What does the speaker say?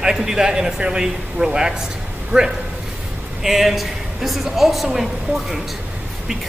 I can do that in a fairly relaxed grip. And this is also important because